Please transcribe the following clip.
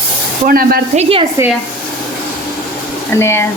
11:45 થઈ ગયા છે અને.